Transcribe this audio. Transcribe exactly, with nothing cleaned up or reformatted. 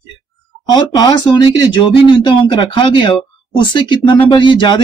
और पास होने के लिए जो भी न्यूनतम अंक रखा गया उससे कितना नंबर ये ज्यादा।